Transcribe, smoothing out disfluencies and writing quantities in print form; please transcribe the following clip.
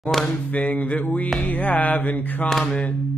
One thing that we have in common.